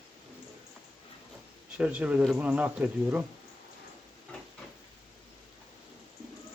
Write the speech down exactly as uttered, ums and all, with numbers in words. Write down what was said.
Çerçeveleri buna naklediyorum.